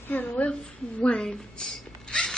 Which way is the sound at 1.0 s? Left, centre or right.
Centre.